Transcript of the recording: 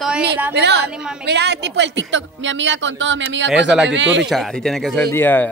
Mira, tipo el TikTok, mi amiga con todo, mi amiga con Esa es la actitud, bicha. Así tiene que ser el día.